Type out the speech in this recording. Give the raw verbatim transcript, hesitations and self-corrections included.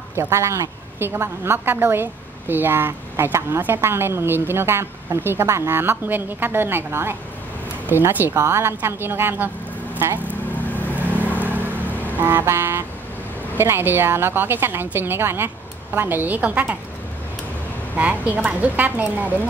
Kiểu pa lăng này, khi các bạn móc cáp đôi ấy, thì à, tải trọng nó sẽ tăng lên một nghìn ki lô gam. Còn khi các bạn à, móc nguyên cái cáp đơn này của nó này thì nó chỉ có năm trăm ki lô gam thôi. Đấy. À, và cái này thì à, nó có cái chặn hành trình đấy các bạn nhé. Các bạn để ý công tắc này. Đấy, khi các bạn rút cáp lên đến.